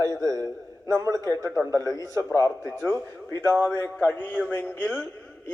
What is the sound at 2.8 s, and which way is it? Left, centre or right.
A man's voice, left.